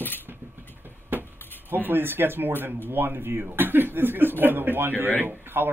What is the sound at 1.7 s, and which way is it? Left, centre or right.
Speech, right.